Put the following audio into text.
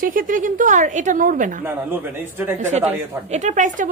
সেক্ষেত্রে কিন্তু আর এটা নড়বে না। না না, নড়বে না, স্ট্রেট এক জায়গায় দাঁড়িয়ে থাকবে। এটার প্রাইসটা।